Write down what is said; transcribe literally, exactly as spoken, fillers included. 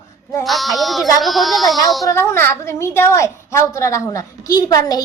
না, হ্যাঁ খাইয়ে যদি জারু করে যায় হ্যাঁ তোরা রাখো না, আর যদি মি দেওয়া হয় হ্যাঁ তোরা রাখো না, কি পার নেই।